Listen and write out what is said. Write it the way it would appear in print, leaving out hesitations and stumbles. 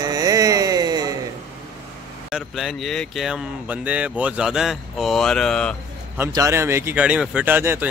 यार प्लान ये है कि हम बंदे बहुत ज़्यादा हैं और हम चाह रहे हैं हम एक ही गाड़ी में फिट आ जाएं, तो।